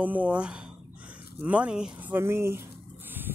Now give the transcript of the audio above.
More money for me.